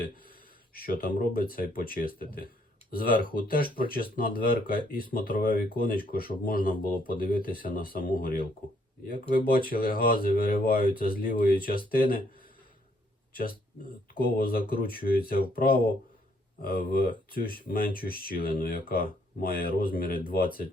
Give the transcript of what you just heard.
Що там робиться, і почистити. Зверху теж прочисна дверка і смотрове віконечко, щоб можна було подивитися на саму горілку. Як ви бачили, гази вириваються з лівої частини, частково закручуються вправо в цю меншу щілину, яка має розміри 20.